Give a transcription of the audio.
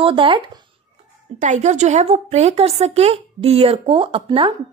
So that tiger जो है वो प्रे कर सके डियर को अपना।